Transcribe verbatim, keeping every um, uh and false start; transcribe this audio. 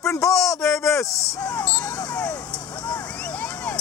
Open ball, Davis!